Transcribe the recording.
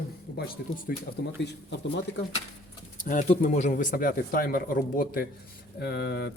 Ви бачите, тут стоїть автоматика. Тут ми можемо виставляти таймер роботи.